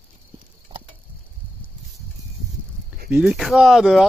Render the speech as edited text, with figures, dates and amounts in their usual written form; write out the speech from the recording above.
Il est crade,